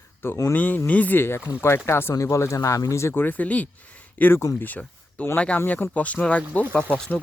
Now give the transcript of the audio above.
তো উনি নিজে এখন কয়েকটা আছে, উনি বলে যে না আমি নিজে করে ফেলি, এরকম বিষয়। তো ওনাকে আমি এখন প্রশ্ন রাখবো বা প্রশ্ন।